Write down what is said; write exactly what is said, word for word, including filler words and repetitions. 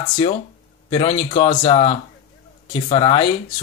Per ogni cosa che farai.